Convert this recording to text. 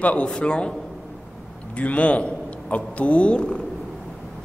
Pas au flanc du mont At-Tour.